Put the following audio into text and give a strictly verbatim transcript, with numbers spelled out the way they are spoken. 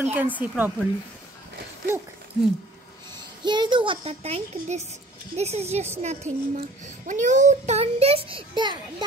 Can see properly. Look. Hmm. Here's the water tank. This this is just nothing, ma. When you turn this, the, the